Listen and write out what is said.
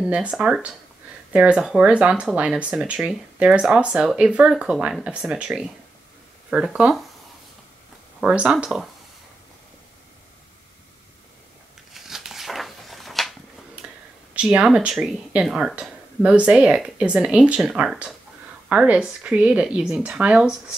In this art, there is a horizontal line of symmetry. There is also a vertical line of symmetry. Vertical, horizontal. Geometry in art. Mosaic is an ancient art. Artists create it using tiles,